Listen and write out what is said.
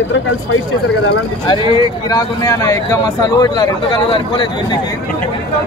ఇద్దరు కలిసి ఫైట్ చేశారు కదా, ఎలా అనిపించింది? అరే కిరాకు ఉన్నాయి అన్న ఎగ్జామ్ అసలు ఇట్లా రెండు కళ్ళు సరిపోలేదు చూడనీకి.